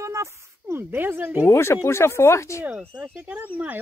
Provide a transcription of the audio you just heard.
Na fundeza ali. Puxa, puxa forte. Deus, eu achei que era maior.